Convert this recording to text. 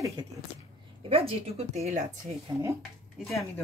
রেখে দিয়েছি। এবার যেটুকু তেল আছে এখানে, এতে আমি